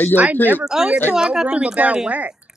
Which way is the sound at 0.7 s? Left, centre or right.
Centre.